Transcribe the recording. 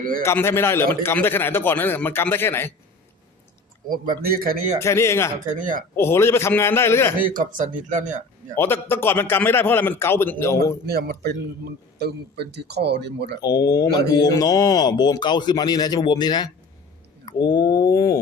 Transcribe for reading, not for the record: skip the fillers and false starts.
กำแทบไม่ได้เลยมันกำได้แค่ไหนแต่ก่อนนั้นมันกำได้แค่ไหน โอ้แบบนี้แค่นี้อะ แค่นี้เองอ่ะ แค่นี้อะ โอ้โหแล้วจะไปทำงานได้หรือไง นี่กับสนิทแล้วเนี่ย อ๋อแต่ก่อนมันกำไม่ได้เพราะอะไรมันเกาเป็นโอ้ เนี่ยมันเป็นมันตึงเป็นที่ข้อนี่หมดอะ โอ้มันบวมเนาะบวมเกาขึ้นมานี่นะใช่ไหมบวมนี่นะโอ้